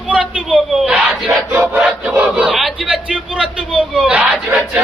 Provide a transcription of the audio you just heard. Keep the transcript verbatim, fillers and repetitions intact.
പുറത്തു പോകൂ, രാജിവെച്ച് പുറത്തു പോകൂ. രാജിവെച്ച്.